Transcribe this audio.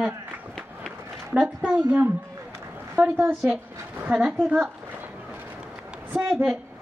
6対4。勝利投手金久保。西武。